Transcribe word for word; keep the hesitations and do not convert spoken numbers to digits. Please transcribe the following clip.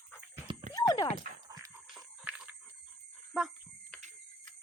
അയ്യോ, എന്റെ കാല്. വാ.